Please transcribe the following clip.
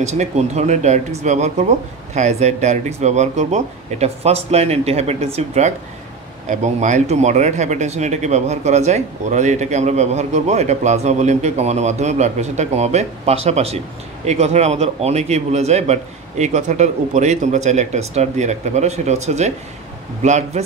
কোন ধরনের ডায়াবেটিক্স ব্যবহার করব? থায়াজাইড ডায়াবেটিক্স ব্যবহার করব। এটা first line antihypertensive drug এবং mild to moderate hypertension এটাকে ব্যবহার করা যায়। ওরালি এটাকে আমরা ব্যবহার করব। এটা প্লাজমা ভলিউমকে কমানোর মাধ্যমে ব্লাড প্রেশারটা কমাবে। পাশাপাশি এই কথাটা আমাদের অনেকেই ভুলে যায়, বাট এই কথাটার উপরেই তোমরা চাইলে একটা স্টার দিয়ে রাখতে পারো, সেটা হচ্ছে যে ব্লাড।